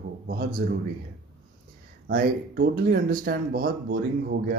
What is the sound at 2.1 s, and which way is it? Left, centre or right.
Speech, right.